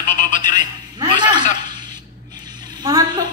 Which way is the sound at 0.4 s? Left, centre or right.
Centre.